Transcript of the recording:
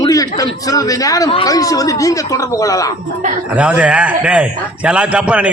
முடியட்டும், சிறிது நேரம் கழிச்சு வந்து நீங்க தொடர்பு கொள்ளலாம். அதாவது டேய், எல்லாம் தப்பா.